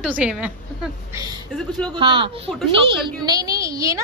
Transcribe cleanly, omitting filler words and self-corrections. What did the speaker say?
To same है। जैसे कुछ लोग होते हैं ना, हाँ वो फोटोशॉप करके। नहीं, ये ना।